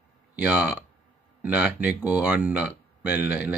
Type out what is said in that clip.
Ja nää niinku Anna pelleilee.